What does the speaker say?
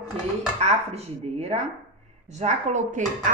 Coloquei a frigideira, já coloquei a